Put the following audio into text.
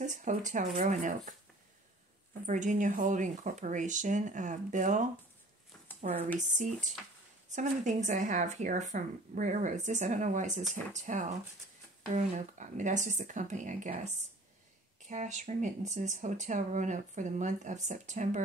This Hotel Roanoke, Virginia Holding Corporation, a bill or a receipt. Some of the things I have here are from railroads. This, I don't know why it says Hotel Roanoke. I mean, that's just a company, I guess. Cash remittances, Hotel Roanoke for the month of September.